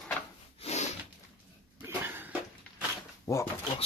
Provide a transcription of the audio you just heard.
What